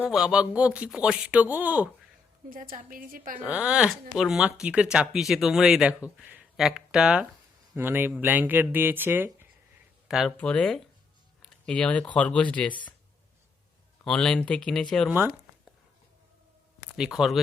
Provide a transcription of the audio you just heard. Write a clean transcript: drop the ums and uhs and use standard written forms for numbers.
বাবা গো, কি কষ্ট গো। যা চাপিয়ে দিয়েছি। ওর মা কি করে চাপিয়েছে তোমরাই দেখো। একটা মানে ব্ল্যাঙ্কেট দিয়েছে, তারপরে এই যে আমাদের খরগোশ ড্রেস অনলাইন থেকে কিনেছে ওর মা, এই খরগোশ।